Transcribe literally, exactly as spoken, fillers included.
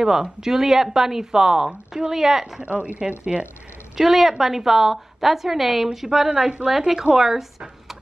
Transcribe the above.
Juliet Bunnyfall. Juliet, oh, you can't see it. Juliet Bunnyfall, that's her name. She bought an Icelandic horse.